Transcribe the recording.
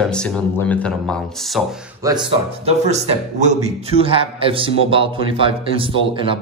Gems in unlimited amounts. So let's start. The first step will be to have FC Mobile 25 installed in a